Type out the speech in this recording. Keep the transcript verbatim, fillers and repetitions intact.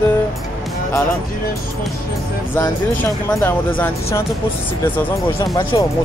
الان زنجیرش زنجیرش هم که من در مورد زنجیر چند تا پست سیکل سازان گذاشتم بچه‌ها.